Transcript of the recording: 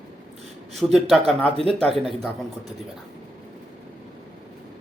সুদের টাকা না দিলে তাকে নাকি দাফন করতে দিবে না।